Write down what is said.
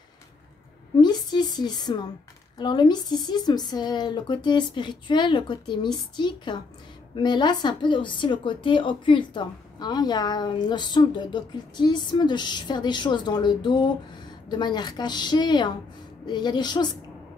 Mysticisme. Alors le mysticisme, c'est le côté spirituel, le côté mystique, mais là, c'est un peu aussi le côté occulte. Hein. Il y a une notion d'occultisme, de faire des choses dans le dos, de manière cachée. Il y a des choses